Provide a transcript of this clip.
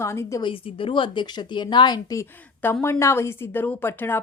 ಸಾನ್ನಿಧ್ಯ ವಹಿಸಿದ್ದರು. ಅಧ್ಯಕ್ಷತೆಯನ್ನ ಎನ್ಟಿ ತಮ್ಮಣ್ಣ ವಹಿಸಿದ್ದರು. ಪಟ್ಟಣ.